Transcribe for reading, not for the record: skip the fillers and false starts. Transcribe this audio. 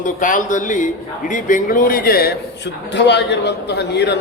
ಒಂದು ಕಾಲದಲ್ಲಿ ಇಡೀ ಬೆಂಗಳೂರಿಗೆ ಶುದ್ಧವಾಗಿರುವಂತಹ ನೀರನ್ನು.